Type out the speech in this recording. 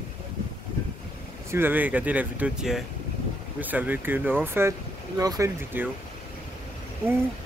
Si vous avez regardé la vidéo d'hier, vous savez que nous avons fait une vidéo où